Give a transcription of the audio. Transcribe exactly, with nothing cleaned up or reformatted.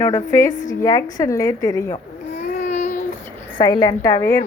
என்னோடய ஃபேஸ் ரியாக்ஷன்லேயே தெரியும், சைலண்ட்டாகவே.